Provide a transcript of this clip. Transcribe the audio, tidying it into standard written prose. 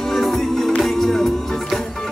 It's in your nature. Just.